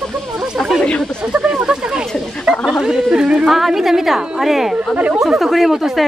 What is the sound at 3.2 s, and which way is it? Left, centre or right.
Speech, right.